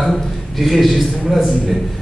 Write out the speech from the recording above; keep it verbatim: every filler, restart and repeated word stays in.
De registro em Brasília.